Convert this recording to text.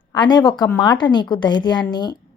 అనే ఒక మాట నీకు ధైర్యాన్ని.